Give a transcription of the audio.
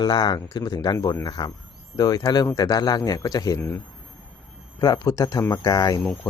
ล่างขึ้นมาถึงด้านบนนะครับ โดยถ้าเริ่มตั้งแต่ด้านล่างเนี่ยก็จะเห็น พระพุทธธรรมกายมงคล